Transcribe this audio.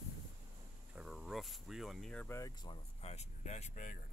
Driver roof, wheel, and knee airbags, along with the passenger dash bag.